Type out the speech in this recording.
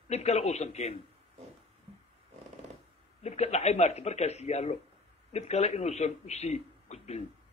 Dhib kale uusan keenin, dhibka dhacay maaragtay markaas yaallo, dhib kale inuusan usii gudbinin.